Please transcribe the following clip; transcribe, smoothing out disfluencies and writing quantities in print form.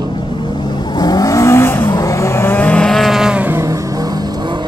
(no speech)